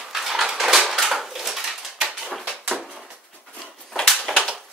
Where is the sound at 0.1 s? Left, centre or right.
Centre.